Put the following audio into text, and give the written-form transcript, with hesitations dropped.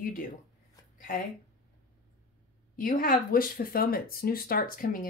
You do, okay? You have wish fulfillments, new starts coming